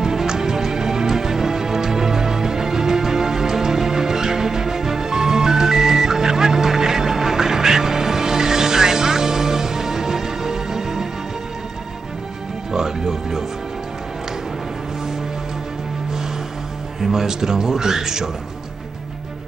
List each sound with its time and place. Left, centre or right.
0.0 s music: centre
12.7 s music: centre
17.0 s a man's voice: centre